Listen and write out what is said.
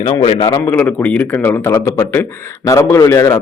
உங்களுடைய நரம்புகள் இருக்கக்கூடிய இறுக்கங்கள் வந்து தளர்த்தப்பட்டு நரம்புகள் வழியாக